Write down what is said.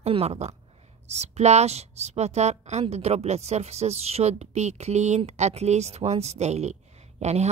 المرضى. Splash, spatter and droplet surfaces should be cleaned at least once daily. يعني.